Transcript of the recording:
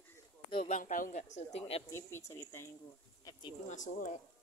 Tuh Bang tahu nggak syuting FTV ceritanya gua. FTV Mas Sule.